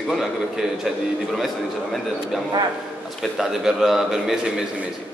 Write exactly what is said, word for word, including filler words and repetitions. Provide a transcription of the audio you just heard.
Anche perché, cioè, di, di promesse sinceramente ne abbiamo aspettate per, per mesi e mesi e mesi.